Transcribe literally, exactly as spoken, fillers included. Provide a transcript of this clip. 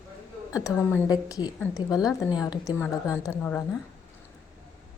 ಅಥವಾ ಮಂಡಕ್ಕಿ ಅಂತೀವಲ್ಲ, ಅದನ್ನು ಯಾವ ರೀತಿ ಮಾಡೋದು ಅಂತ ನೋಡೋಣ.